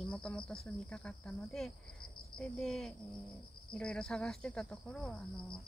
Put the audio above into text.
もともと住みたかったので、それで、いろいろ探してたところ、